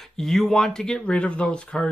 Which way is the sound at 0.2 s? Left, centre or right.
Centre.